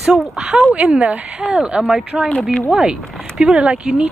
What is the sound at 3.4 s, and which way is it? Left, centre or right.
Speech, centre.